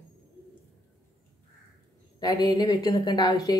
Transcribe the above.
തലയിൽ വെച്ച് നിൽക്കേണ്ട ആവശ്യം.